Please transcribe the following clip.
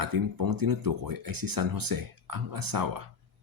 Atin pong tinutukoy ay si San Jose, ang asawa.